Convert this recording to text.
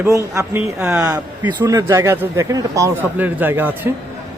এবং আপনি পিছনের জায়গা আছে দেখেন, এটা পাওয়ার সাপ্লাইয়ের জায়গা আছে।